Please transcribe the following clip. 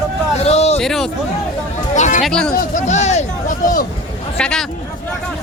ফেরত 1 লাখ। কাকা।